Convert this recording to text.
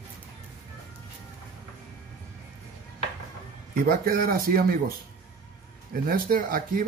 Y va a quedar así, amigos. En este, aquí.